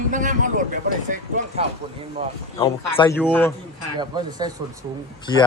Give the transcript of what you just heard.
นางงามเฮาโหลดแบบบ่ได้ใส่รองเท้าพุ่นเห็นบ่ เอาใส่อยู่ แบบว่าจะใส่ส้นสูง เพีย